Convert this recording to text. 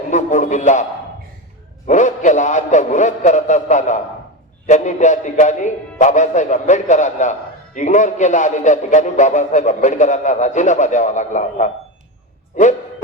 Hindu code बिलला विरोध केला आणि त्या विरोध करत असताना त्यांनी त्या ठिकाणी बाबासाहेब आंबेडकरांना इग्नोर केला आणि त्या ठिकाणी बाबासाहेब आंबेडकरांना राजीनामा द्यावा लागला होता. हे.